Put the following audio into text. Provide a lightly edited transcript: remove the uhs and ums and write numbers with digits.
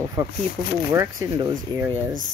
For people who works in those areas,